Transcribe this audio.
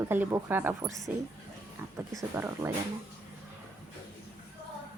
খালি বোখরাটা পড়ছি, আর তো কিছু করার লাগে না।